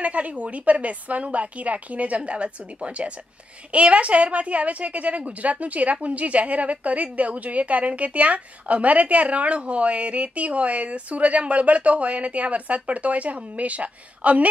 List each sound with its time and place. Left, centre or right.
0.0 s a woman's voice: right